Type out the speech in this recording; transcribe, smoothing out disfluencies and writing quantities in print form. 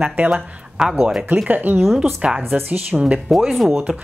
Na tela agora. Clica em um dos cards, assiste um, depois o outro.